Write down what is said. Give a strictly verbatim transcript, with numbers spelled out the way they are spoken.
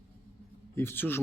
І в цю ж